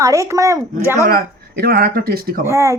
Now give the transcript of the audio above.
আরেক মানে যেমন এটা আর একটা টেস্টি খাবার। হ্যাঁ।